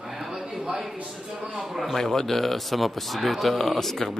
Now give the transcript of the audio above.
Майявада сама по себе это оскорбление.